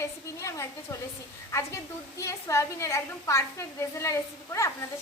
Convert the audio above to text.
Recipe নিয়ে আমি আজকে চলে এসেছি। আজকে দুধ দিয়ে সয়াবিনের একদম পারফেক্ট রেজালা রেসিপি করে আপনাদের।